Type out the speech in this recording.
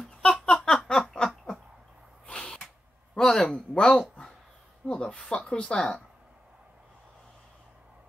Right then, well, what the fuck was that?